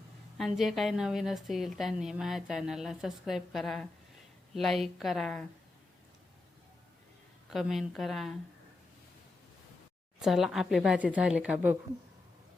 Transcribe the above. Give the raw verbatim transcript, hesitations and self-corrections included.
आणि जे काही नवीन असतील त्यांनी माझ्या चॅनलला सबस्क्राईब करा, लाईक करा, कमेंट करा. चला, आपली भाजी झाली का बघू.